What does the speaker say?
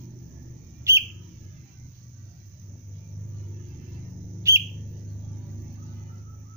(no speech)